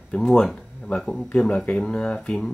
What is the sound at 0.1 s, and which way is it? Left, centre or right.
Speech, centre.